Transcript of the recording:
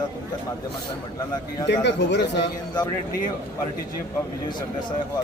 तुमच्याच माध्यमांतल्यान म्हटलं ना की तांकां खबर आसा. डेफिनेटली पार्टीची विजय सरदेसाय हो.